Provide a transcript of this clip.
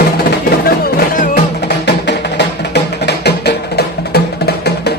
तीनचा mobile आहे हो.